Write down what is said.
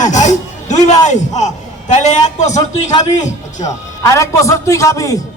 ভাই। দুই ভাই। হ্যাঁ। তাহলে এক বছর তুই খাবি, আচ্ছা। আর এক বছর তুই খাবি।